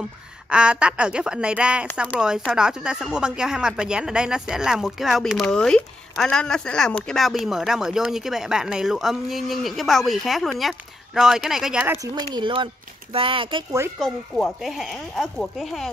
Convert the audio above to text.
Tắt ở cái phần này ra, xong rồi sau đó chúng ta sẽ mua băng keo hai mặt và dán ở đây, nó sẽ là một cái bao bì mới. Nó sẽ là một cái bao bì mở ra mở vô như cái bạn này luôn, như những cái bao bì khác luôn nhé. Rồi cái này có giá là 90.000 luôn. Và cái cuối cùng của cái hãng, của cái hàng.